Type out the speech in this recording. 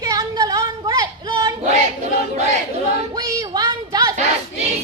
আন্দোলন গড়ে তুলুন, গড়ে তুলুন, গড়ে তুলুন। We want justice.